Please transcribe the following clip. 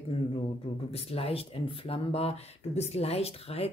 Du bist leicht entflammbar, du bist leicht reizbar.